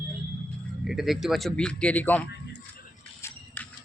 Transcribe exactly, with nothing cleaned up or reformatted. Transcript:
এটা দেখতে পাচ্ছ বিগ টেলিকম।